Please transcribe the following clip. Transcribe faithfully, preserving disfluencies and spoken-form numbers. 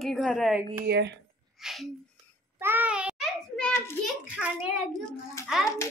की घर आएगी ये। बाय। मैं अब ये खाने लगी हूँ। अब।